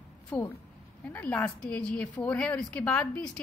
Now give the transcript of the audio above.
4 है ना, last stage ये 4 है और इसके बाद भी।